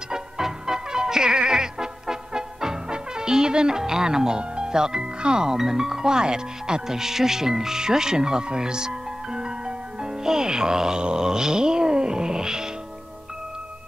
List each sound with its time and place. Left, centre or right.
0.1 s music: centre
5.6 s speech: centre